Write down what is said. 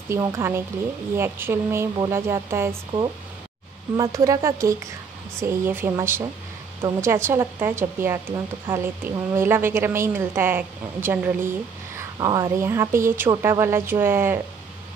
हूँ खाने के लिए। ये एक्चुअल में बोला जाता है इसको मथुरा का केक से ये फेमस है, तो मुझे अच्छा लगता है, जब भी आती हूँ तो खा लेती हूँ। मेला वगैरह में ही मिलता है जनरली ये। और यहाँ पे ये छोटा वाला जो है।